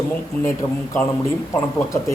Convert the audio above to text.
முன்னேற்றமும் காண முடியும். பணப்புழக்கத்தை.